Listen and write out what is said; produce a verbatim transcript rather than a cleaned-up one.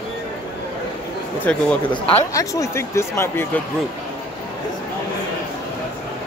Let me take a look at this. I actually think this might be a good group.